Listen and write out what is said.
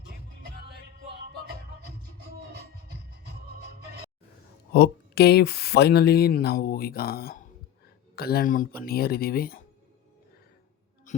Okay, finally ನಾವು ಈಗ Kalyana Mantapa near ಇದ್ದೀವಿ.